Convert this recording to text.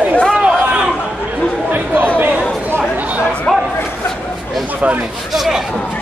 It's funny.